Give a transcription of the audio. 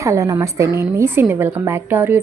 Hello నమస్తే, నేను మీ Sindhu. Welcome back to our.